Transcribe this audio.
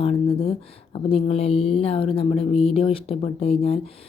കാണുന്നത്. അപ്പോൾ നിങ്ങളെല്ലാവരും നമ്മുടെ വീഡിയോ ഇഷ്ടപ്പെട്ട് കഴിഞ്ഞാൽ.